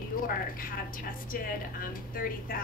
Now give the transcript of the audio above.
York have tested 30,000.